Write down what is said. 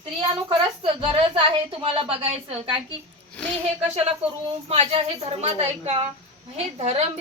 स्त्रियांनो, खरंच गरज आहे तुम्हाला बघायचं, कारण की मी हे कशाला करू, माझ्या हे धर्मात आहे का? हे धर्म.